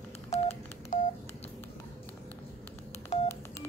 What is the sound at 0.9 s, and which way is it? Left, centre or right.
Telephone dialing, left.